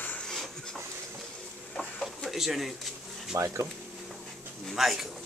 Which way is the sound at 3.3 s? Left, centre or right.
Right.